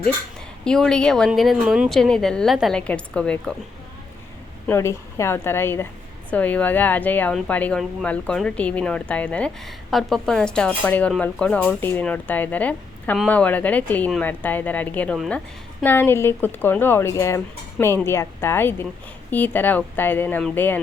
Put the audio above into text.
ಇವಳಿಗೆ ಒಂದಿನದ ಮುಂಚೆನೇ ಇದೆಲ್ಲ ತಲೆ ಕೆಡಿಸ್ಕೋಬೇಕು. ನೋಡಿ ಯಾವ ಥರ ಇದೆ. ಸೊ ಇವಾಗ ಅಜಯ್ ಅವನ ಪಾಡಿಗೆ ಅವ್ನು ಮಲ್ಕೊಂಡು ಟಿವಿ ನೋಡ್ತಾ ಇದ್ದಾನೆ. ಅವ್ರ ಪಪ್ಪನೂ ಅಷ್ಟೇ, ಅವ್ರ ಪಾಡಿಗೆ ಅವ್ರು ಮಲ್ಕೊಂಡು ಅವ್ರು ಟಿವಿ ನೋಡ್ತಾ ಇದ್ದಾರೆ. ಅಮ್ಮ ಒಳಗಡೆ ಕ್ಲೀನ್ ಮಾಡ್ತಾ ಇದ್ದಾರೆ ಅಡುಗೆ ರೂಮ್ನ. ನಾನಿಲ್ಲಿ ಕುತ್ಕೊಂಡು ಅವಳಿಗೆ ಮೆಹಂದಿ ಹಾಕ್ತಾ ಇದ್ದೀನಿ. ಈ ಥರ ಹೋಗ್ತಾ ಇದೆ ನಮ್ಮ ಡೇ.